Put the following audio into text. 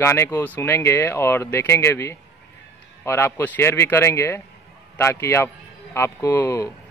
गाने को सुनेंगे और देखेंगे भी और आपको शेयर भी करेंगे ताकि आपको।